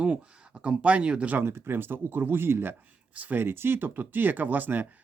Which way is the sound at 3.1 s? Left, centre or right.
Right.